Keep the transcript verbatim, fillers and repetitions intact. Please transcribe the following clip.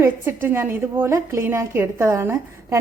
വെച്ചിട്ട് ഞാൻ ഇതുപോലെ ക്ലീനാക്കി എടുത്തതാണ്.